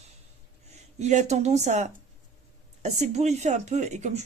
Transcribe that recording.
Il a tendance à s'ébouriffer un peu. Et comme je